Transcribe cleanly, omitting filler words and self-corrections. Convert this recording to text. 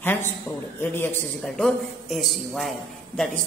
Hence proved ADX is equal to ACY. That is.